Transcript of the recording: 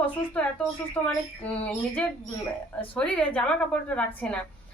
অসুস্থ, এত অসুস্থ, মানে নিজের শরীরে জামা কাপড়টা রাখছে না।